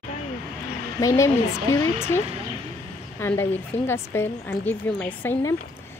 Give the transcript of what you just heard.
My name is Purity, and I will fingerspell and give you my sign name.